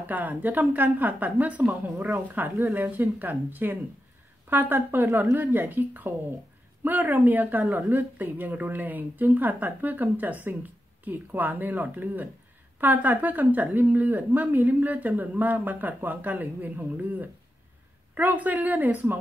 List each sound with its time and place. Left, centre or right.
0.0 s speech: right